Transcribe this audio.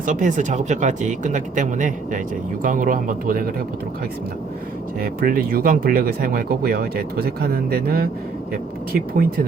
Surface 작업자까지 끝났기 때문에 이제 유광으로 한번 도색을 해보도록 하겠습니다. 이제 유광 블랙을 사용할 거고요. 이제 도색하는 데는 키 포인트는